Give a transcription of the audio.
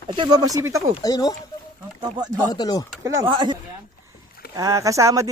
At yun, babasipit ako. Ayun oh. Ang taba na. Talo. Kailang. Kasama din.